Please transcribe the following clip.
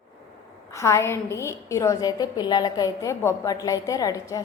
Hi అండి, ఈరోజైతే పిల్లలకైతే బొబ్బట్లు అయితే రెడీ.